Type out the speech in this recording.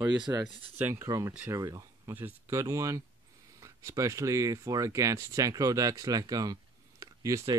Or use it as synchro material, which is a good one, especially for against synchro decks like you say.